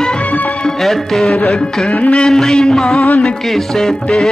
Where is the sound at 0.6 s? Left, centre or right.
Centre.